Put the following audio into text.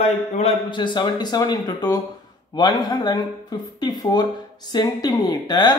எவ்வளோ ஆயிப்போச்சு? 77 into 2, 154 centimetre.